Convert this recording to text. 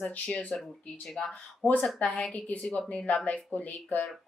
साथ शेयर ज़रूर कीजिएगा। हो सकता है कि किसी को अपनी लव लाइफ को लेकर